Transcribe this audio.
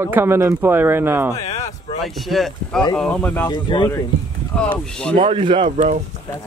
Coming in play right now. My ass, bro. Like shit. Uh-oh. Oh, my mouth is watering. Oh shit. Marty's out, bro.